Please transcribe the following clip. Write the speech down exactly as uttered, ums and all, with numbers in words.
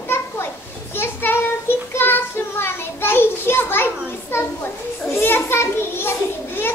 Такой, съешь тарелки каши манной, да еще возьми с собой две котлеты, две.